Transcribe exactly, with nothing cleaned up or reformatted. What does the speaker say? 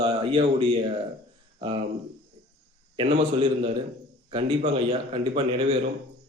ஐயாவுடைய எண்ணமாக சொல்லியிருந்தார். கண்டிப்பாங்க ஐயா, கண்டிப்பாக நிறைவேறும்.